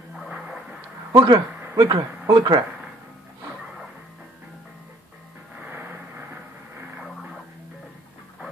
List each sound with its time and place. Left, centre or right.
0.3 s a sound: centre
1.1 s speech: right
1.8 s speech: right
5.7 s vehicle: right